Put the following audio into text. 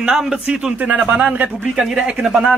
Namen bezieht und in einer Bananenrepublik an jeder Ecke eine Banane.